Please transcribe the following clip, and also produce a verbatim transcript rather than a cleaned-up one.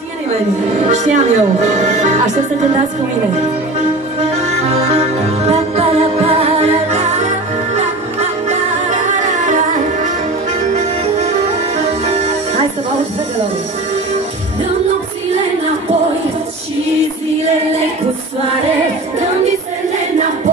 Nimeni. Știam eu. Aștept să cântați cu mine. Hai să vă aud, fetelor. Dăm nopțile înapoi și zilele cu soare, dăm visele înapoi.